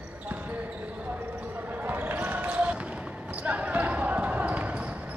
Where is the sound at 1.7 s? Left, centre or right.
Right.